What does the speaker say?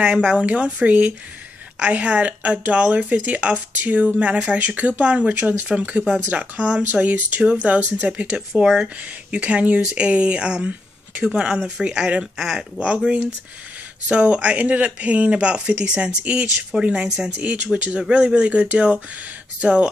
Buy one, get one free. I had $1.50 off two manufacturer coupon, which one's from coupons.com. So I used two of those since I picked up four. You can use a coupon on the free item at Walgreens. So I ended up paying about 50 cents each, 49 cents each, which is a really, really good deal. So